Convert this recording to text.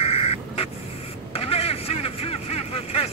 You may have seen a few people.